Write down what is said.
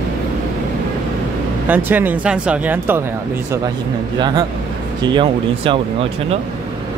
咱1032线到头啊，绿色大行人机站，是用504、502圈的。